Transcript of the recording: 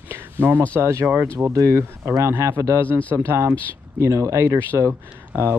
Normal size yards we'll do around half a dozen, sometimes, you know, 8 or so.